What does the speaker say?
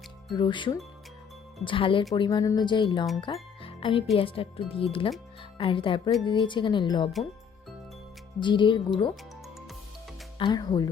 রসুন, ঝালের পরিমাণ অনুযায়ী লঙ্কা। আমি পেঁয়াজটা একটু দিয়ে দিলাম। আর তারপরে দিয়ে দিয়েছি এখানে লবণ, জিরের গুঁড়ো আর হলুদ।